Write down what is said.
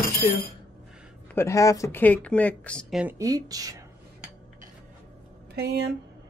To put half the cake mix in each pan.